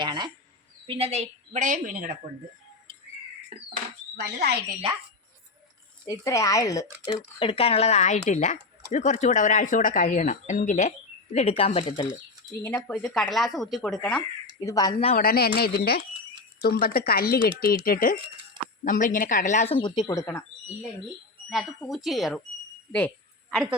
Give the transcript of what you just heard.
ആണ്. പിന്നെ ദേ ഇവിടെയും വീണ് കിടപ്പുണ്ട്. വലുതായിട്ടില്ല, ഇത്രേ ആയുള്ളൂ, ഇത് എടുക്കാനുള്ളതായിട്ടില്ല. ഇത് കുറച്ചുകൂടെ ഒരാഴ്ച കൂടെ കഴിയണം, എങ്കിലേ ഇതെടുക്കാൻ പറ്റത്തുള്ളൂ. ഇങ്ങനെ ഇത് കടലാസ് കുത്തി കൊടുക്കണം. ഇത് വന്ന ഉടനെ തന്നെ ഇതിന്റെ തുമ്പത്ത് കല്ല് കെട്ടിയിട്ടിട്ട് നമ്മളിങ്ങനെ കടലാസും കുത്തി കൊടുക്കണം. ഇല്ലെങ്കിൽ ഇതിനകത്ത് പൂച്ച കയറും. ദേ അടുത്ത.